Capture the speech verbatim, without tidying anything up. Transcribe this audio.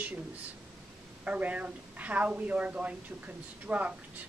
Issues around how we are going to construct.